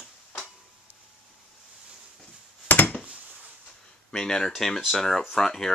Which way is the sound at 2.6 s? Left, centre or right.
Left.